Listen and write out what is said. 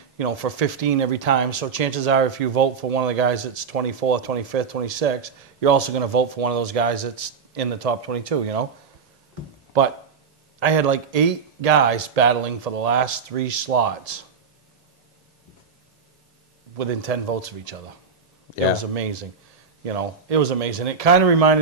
You know, for 15 every time. So chances are if you vote for one of the guys that's 24th, 25th, 26th, you're also going to vote for one of those guys that's in the top 22, you know? But I had like 8 guys battling for the last 3 slots within 10 votes of each other. It was amazing. You know, it was amazing. It kind of reminded